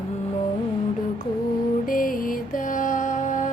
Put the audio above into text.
നമ്മോടു കൂടെ ഇതാ.